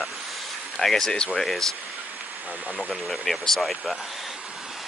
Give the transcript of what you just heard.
I guess it is what it is. I'm not going to look at the other side, but.